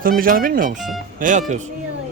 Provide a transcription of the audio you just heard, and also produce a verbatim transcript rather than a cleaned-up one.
Atılmayacağını bilmiyor musun? Neye atıyorsun?